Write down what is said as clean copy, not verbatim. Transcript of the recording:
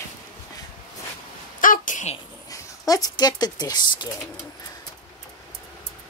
Okay, let's get the disc in.